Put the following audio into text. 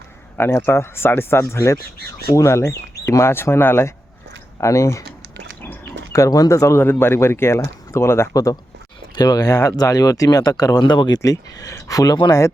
आणि आता 7:30 झालेत, ऊन आलं आहे, मार्च महिना आला आहे आणि करवंद चालू झालेत बारीक बारीक यायला. तुम्हाला दाखवतो. हे बघा, ह्या जाळीवरती मी आता करवंद बघितली, फुलं पण आहेत.